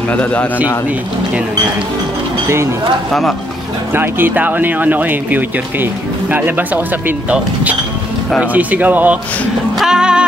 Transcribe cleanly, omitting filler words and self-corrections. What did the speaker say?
Madadaanan natin. Sydney. Yan o, yan. Ito yun eh. Tama. Nakikita ko na yung ano ko eh, yung future ko eh. Nalabas ako sa pinto. May sisigaw ako.